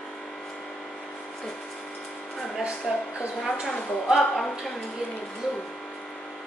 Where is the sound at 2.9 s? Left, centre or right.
Centre.